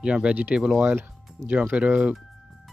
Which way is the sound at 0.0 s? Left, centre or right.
Centre.